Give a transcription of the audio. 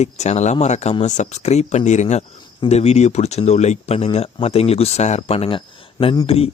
சேனலை மறக்காமல் சப்ஸ்கிரைப் பண்ணிடுங்க. இந்த வீடியோ பிடிச்சிருந்தோ லைக் பண்ணுங்கள், மற்றவங்களுக்கும் ஷேர் பண்ணுங்கள். நன்றி.